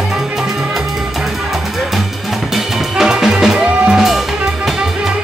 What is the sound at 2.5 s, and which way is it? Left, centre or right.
Music, centre.